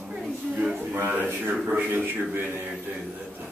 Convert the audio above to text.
Good for you. Brian, I sure appreciate your being here too. That,